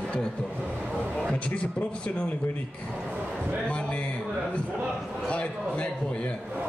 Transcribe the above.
To je to. Znači ti si profesionalni vojnik. Ma ne. Ajde, nek bo, je.